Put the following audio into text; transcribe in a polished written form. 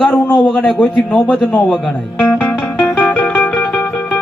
નગારું ન વગાડાય, કોઈથી નોબત ન વગાડાય.